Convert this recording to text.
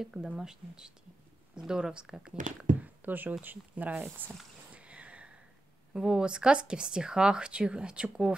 Домашнего чтения. Здоровская книжка. Тоже очень нравится. Вот, сказки в стихах Чуковского.